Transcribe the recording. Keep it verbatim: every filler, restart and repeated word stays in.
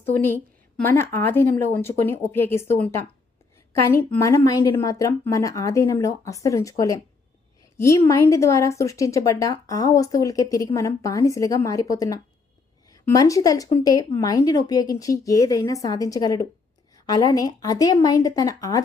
వస్తువుని మన ఆధీనంలో ఉంచుకొని ఉపయోగిస్తూ ఉంటాం. కానీ మన మైండ్ని మాత్రం మన ఆధీనంలో అస్సలు ఉంచుకోలేం. ఈ మైండ్ ద్వారా సృష్టించబడ్డ ఆ వస్తువులకే తిరిగి మనం బానిసలుగా మారిపోతున్నాం. మనిషి తలుచుకుంటే మైండ్ని ఉపయోగించి ఏదైనా సాధించగలడు. అలానే అదే మైండ్ తన.